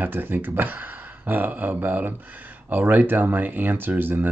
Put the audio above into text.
Have to think about them. I'll write down my answers and then.